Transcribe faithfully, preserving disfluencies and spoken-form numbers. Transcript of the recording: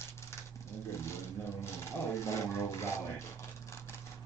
Okay, no, no, no. I like everybody want to over.